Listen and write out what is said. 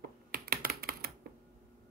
(no speech)